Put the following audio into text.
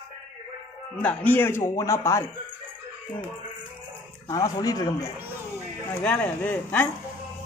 இந்தா நீயே வச்சு ஒவ்வொன்றா பாரு. நான்லாம் சொல்லிட்டு இருக்க முடியாது, எனக்கு வேலை அது. ஆ.